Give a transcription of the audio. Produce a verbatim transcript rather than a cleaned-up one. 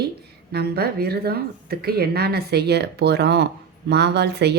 நம்ம விரதத்துக்கு என்னென்ன செய்ய போகிறோம், மாவால் செய்ய.